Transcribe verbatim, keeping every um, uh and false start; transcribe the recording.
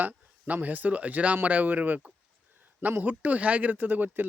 ನಮ್ಮ ಹೆಸರು ಅಜರಾಮರವಿರಬೇಕು. ನಮ್ಮ ಹುಟ್ಟು ಹೇಗಿರ್ತದೆ ಗೊತ್ತಿಲ್ಲ.